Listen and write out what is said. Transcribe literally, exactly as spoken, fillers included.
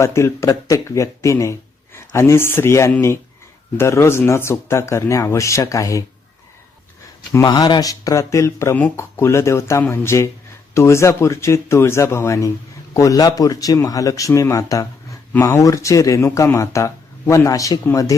कुटुंबातील प्रत्येक व्यक्तीने आणि स्त्रियांनी दररोज न चुकता करणे आवश्यक आहे. महाराष्ट्रातील प्रमुख कुलदेवता म्हणजे तुळजापूरची तुळजाभवानी, कोल्हापूरची महालक्ष्मी माता, माहूरची रेणुका माता व नाशिकमधील.